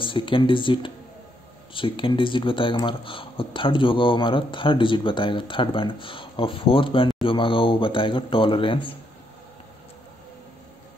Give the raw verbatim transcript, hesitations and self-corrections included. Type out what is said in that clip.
Second digit, second digit बताएगा हमारा। और थर्ड जो होगा वो हमारा थर्ड डिजिट बताएगा, थर्ड बैंड। और फोर्थ बैंड जो हमारा वो बताएगा टॉलरेंस।